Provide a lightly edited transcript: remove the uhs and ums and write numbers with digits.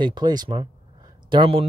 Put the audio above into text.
Take place, man. Thermal.